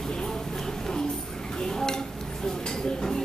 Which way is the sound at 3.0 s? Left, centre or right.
Centre.